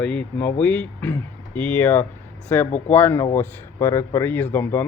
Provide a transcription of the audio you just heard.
Стоїть новий, і це буквально ось перед переїздом до